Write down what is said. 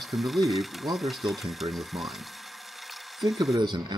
Ask them to leave while they're still tinkering with mine. Think of it as an